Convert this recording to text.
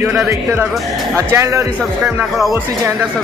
ভিডিওটা দেখতে থাকো। আর চ্যানেলটা যদি সাবস্ক্রাইব না করো অবশ্যই চ্যানেলটা।